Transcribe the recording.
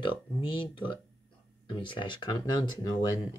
Me dot I mean slash countdown to know when.